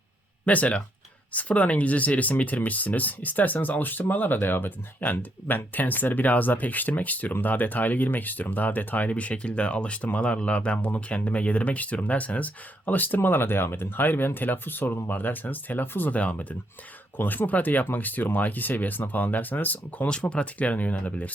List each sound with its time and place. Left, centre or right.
0.4 s speech: left
16.1 s speech: left
20.3 s speech: left